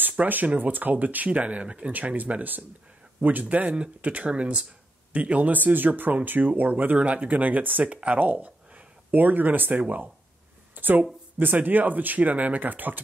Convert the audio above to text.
Expression of what's called the qi dynamic in Chinese medicine, which then determines the illnesses you're prone to or whether or not you're going to get sick at all, or you're going to stay well. So this idea of the qi dynamic, I've talked